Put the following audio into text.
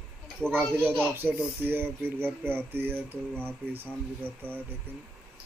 वो काफ़ी ज़्यादा अपसेट होती है। फिर घर पे आती है तो वहाँ पे ईशान भी रहता है, लेकिन।